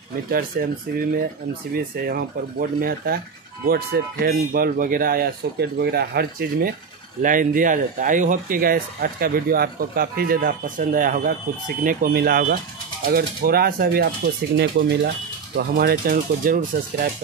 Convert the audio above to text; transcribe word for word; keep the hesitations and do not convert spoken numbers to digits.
Metre से M C B में, M C B से यहाँ पर बोर्ड में आता है, बोर्ड से फैन बल्ब वगैरह या सॉकेट वगैरह हर चीज़ में लाइन दिया जाता है। I hope कि गाइस आज का वीडियो आपको काफ़ी ज़्यादा पसंद आया होगा, कुछ सीखने को मिला होगा। अगर थोड़ा सा भी आपको सीखने को मिला तो हमारे चैनल को ज़रूर सब्सक्राइब।